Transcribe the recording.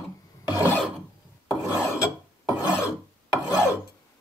(no speech)